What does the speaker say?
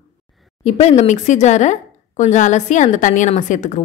இப்போ இந்த மிக்சி ஜாரை கொஞ்சம் அலசி அந்த தண்ணியை நம்ம சேர்த்துக்குருவோம்.